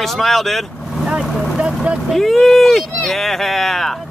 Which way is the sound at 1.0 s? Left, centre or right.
Centre.